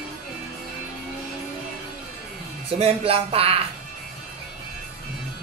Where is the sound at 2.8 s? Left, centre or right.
Right.